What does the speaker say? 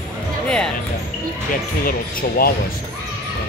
Yeah. And she had two little chihuahuas.